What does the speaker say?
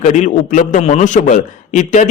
कडील उपलब्ध मनुष्यबळ इत्यादी.